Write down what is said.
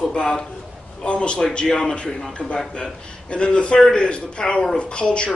About almost like geometry, and I'll come back to that. And then the third is the power of culture.